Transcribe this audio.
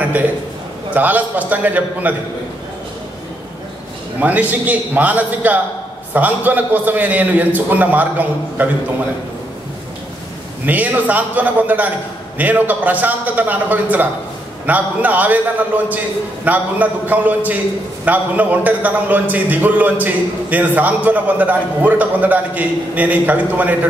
అంటే చాలా స్పష్టంగా చెప్పుకున్నది, మనిషికి మానసిక సాంత్వన కోసమే నేను ఎంచుకున్న మార్గం కవిత్వం అని. నేను సాంత్వన పొందడానికి, నేను ఒక ప్రశాంతతను అనుభవించడానికి, నాకున్న ఆవేదనలోంచి, నాకున్న దుఃఖంలోంచి, నాకున్న ఒంటరితనంలోంచి, దిగుల్లోంచి నేను సాంత్వన పొందడానికి, ఊరట పొందడానికి నేను ఈ కవిత్వం అనేటువంటి.